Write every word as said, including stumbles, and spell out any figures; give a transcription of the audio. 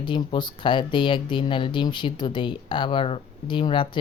ডিম পোস্ট খায় দেই একদিন, নাহলে ডিম সিদ্ধ দেই, আবার ডিম রাত্রে।